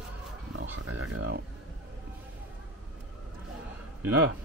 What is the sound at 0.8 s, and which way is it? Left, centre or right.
Speech, right.